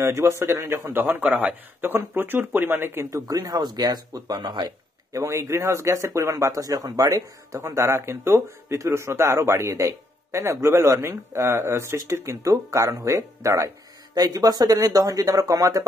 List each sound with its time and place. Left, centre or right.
0.0 s speech: right
3.3 s speech: right
4.6 s speech: right
7.6 s speech: right
12.7 s speech: right
14.1 s speech: right